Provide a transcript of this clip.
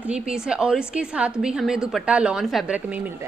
3 piece है और इसके साथ भी हमें दुपट्टा लॉन फैब्रिक में मिल रहा है।